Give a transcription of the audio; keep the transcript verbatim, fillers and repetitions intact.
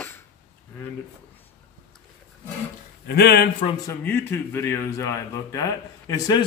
And it And then from some YouTube videos that I looked at, it says